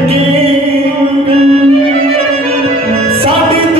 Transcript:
ساڈی۔